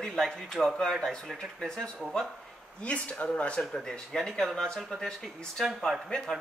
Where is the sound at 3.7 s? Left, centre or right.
Centre.